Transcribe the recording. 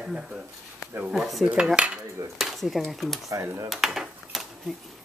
スイカが来ました。 I love はい。